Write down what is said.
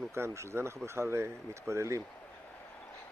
כאן, בשביל זה אנחנו בכלל מתפללים.